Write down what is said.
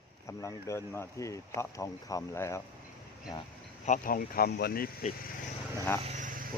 กำลังเดินมาที่พระทองคำแล้ว นะพระทองคำวันนี้ปิด นะฮะ